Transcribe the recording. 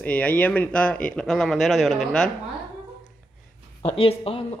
Ahí Emily está tratando la manera de ordenar. Aquí es, ah, no.